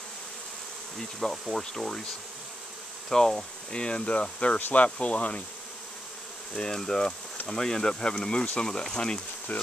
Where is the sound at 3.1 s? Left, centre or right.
Centre.